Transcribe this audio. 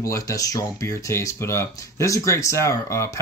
People like that strong beer taste, but this is a great sour.